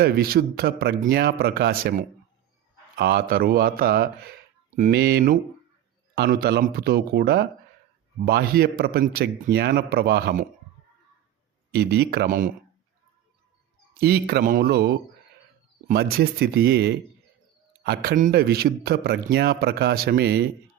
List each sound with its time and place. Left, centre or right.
0.0 s speech: right
11.7 s speech: right
13.9 s speech: right